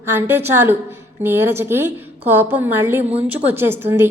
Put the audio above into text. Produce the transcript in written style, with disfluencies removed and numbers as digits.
అంటే చాలు నీరజకి కోపం మళ్ళీ ముంచుకొచ్చేస్తుంది.